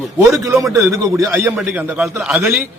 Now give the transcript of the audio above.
1 kilometre இருக்கக்கூடிய ஐயம்பேட்டைக்கு அந்த காலத்துல அகழி.